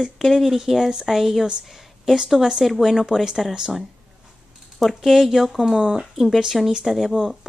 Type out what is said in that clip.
¿Qué le dirías a ellos? Esto va a ser bueno por esta razón. ¿Por qué yo como inversionista debo